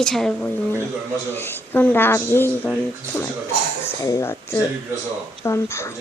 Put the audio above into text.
잘 보이네요. 이건 나비, 이건 토마토 샐러드, 이건 밥.